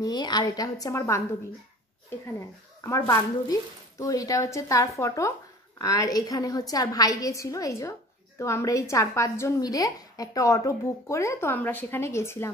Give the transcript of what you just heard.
মেয়ে, আর এটা হচ্ছে আমার বান্ধবী, এখানে আমার বান্ধবী। তো এটা হচ্ছে তার ফটো। আর এখানে হচ্ছে আর ভাই গিয়েছিল, এই যে। তো আমরা এই 4-5 জন মিলে একটা অটো বুক করে তো আমরা সেখানে গেছিলাম।